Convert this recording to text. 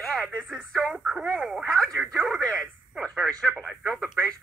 Dad, this is so cool. How'd you do this? Well, it's very simple. I filled the basement.